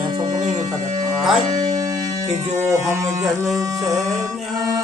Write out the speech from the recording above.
ऐसा तो नहीं हो सकता। काय कि जो हम जल से।